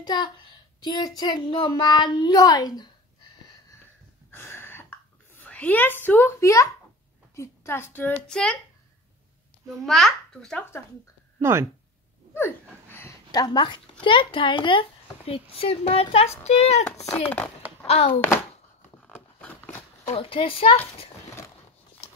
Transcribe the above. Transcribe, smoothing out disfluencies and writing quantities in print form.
Türchen Nummer 9. Hier suchen wir das Türchen Nummer, du musst auch sagen. 9. 0. Da macht der kleine Fitzchen mal das Türchen auf. Und es schafft.